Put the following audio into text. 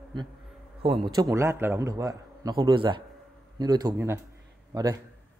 Không phải một chốc một lát là đóng được các bạn, nó không đơn giản. Những đôi thùng như này. Và đây.